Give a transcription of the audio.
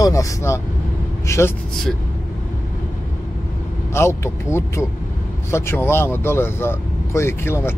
Evo nas na šestici, autoputu, sad ćemo vamo dole za koji kilometar.